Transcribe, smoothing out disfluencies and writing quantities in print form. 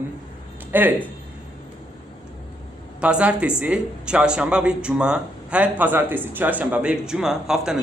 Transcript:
Evet. Pazartesi, çarşamba ve cuma. Her pazartesi, çarşamba ve cuma haftanın